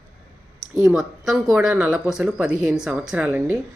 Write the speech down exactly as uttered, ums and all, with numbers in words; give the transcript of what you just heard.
ఈ మొత్తం కూడా నల్లపూసలు పదిహేను సంవత్సరాలండి.